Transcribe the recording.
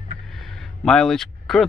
Mileage currently.